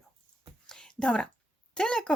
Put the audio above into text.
Dobra, tyle.